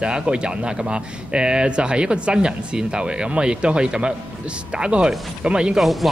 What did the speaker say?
就係一個人啊，咁啊，就係一個真人戰鬥嚟，咁啊亦都可以咁樣打過去，咁啊應該。哇！